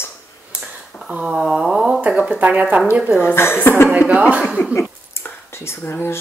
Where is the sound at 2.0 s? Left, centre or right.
Right.